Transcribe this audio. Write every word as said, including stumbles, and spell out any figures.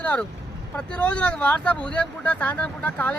ప్రతిరోజు నాకు వాట్సాప్ ఉదయం పూట, సాయంత్రం పూట కాలేజ్.